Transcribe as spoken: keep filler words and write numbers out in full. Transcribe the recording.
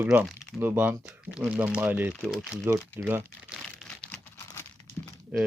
Kilogramlı bant. Bunun da maliyeti otuz dört lira.